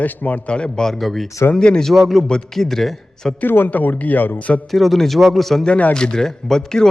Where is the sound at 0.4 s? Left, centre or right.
Left.